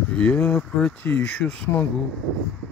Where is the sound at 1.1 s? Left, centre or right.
Left.